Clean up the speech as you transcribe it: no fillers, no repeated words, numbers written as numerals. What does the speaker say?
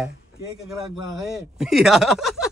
के करा है।